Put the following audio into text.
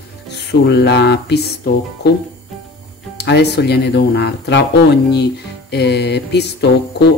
Sulla pistocco. Adesso gliene do un'altra. Ogni pistocco